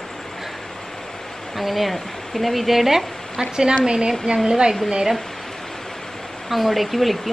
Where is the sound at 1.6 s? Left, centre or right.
Centre.